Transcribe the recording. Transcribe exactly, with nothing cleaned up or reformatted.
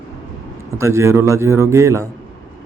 आता झिरोला झिरो गेला.